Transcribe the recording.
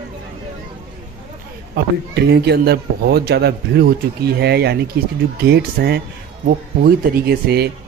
अभी ट्रेन के अंदर बहुत ज़्यादा भीड़ हो चुकी है, यानी कि इसके जो गेट्स हैं वो पूरी तरीके से।